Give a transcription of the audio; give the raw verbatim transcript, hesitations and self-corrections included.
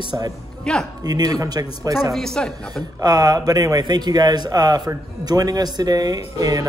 Side. Yeah. You need to come check this place out. What's wrong with the East Side? Nothing. Uh, but anyway, thank you guys uh, for joining us today. And